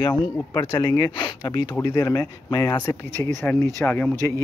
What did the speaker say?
गया हूँ, ऊपर चलेंगे अभी थोड़ी देर में। मैं यहाँ से पीछे की साइड नीचे आ गया, मुझे।